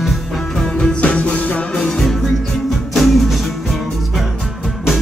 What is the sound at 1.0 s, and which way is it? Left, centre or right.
Music, left.